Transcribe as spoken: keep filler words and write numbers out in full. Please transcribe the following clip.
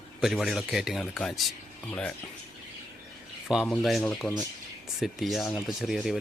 പരിപാടികളൊക്കെ ആയിട്ട് ഇങ്ങനെ നിൽക്കാൻ വെച്ച് നമ്മളെ ഫാമും കാര്യങ്ങളൊക്കെ ഒന്ന് സെറ്റ് ചെയ്യുക, അങ്ങനത്തെ ചെറിയ ചെറിയ.